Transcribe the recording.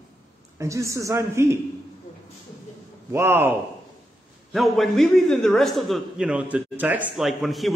And Jesus says, I'm he. Wow. Now, when we read in the rest of the text, like when he